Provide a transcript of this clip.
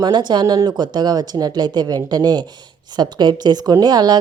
మన ఛానల్ను కొత్తగా వచ్చినట్లయితే వెంటనే సబ్స్క్రైబ్ చేసుకోండి. అలా.